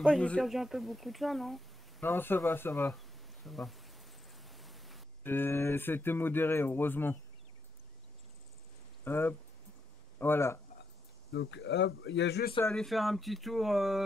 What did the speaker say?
Ouais, j'ai perdu un peu beaucoup de sang, non? Non, ça va, ça va. Ça va. C'était modéré, heureusement. Hop. Voilà. Donc, hop, il y a juste à aller faire un petit tour.